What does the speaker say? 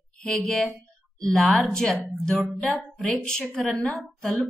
ಹೇಗೆ? ಲಾರ್ಜರ್, ದೊಡ್ಡ ಪ್ರೇಕ್ಷಕರನ್ನ.